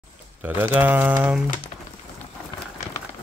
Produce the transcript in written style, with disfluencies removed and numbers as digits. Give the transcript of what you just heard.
짜자잔.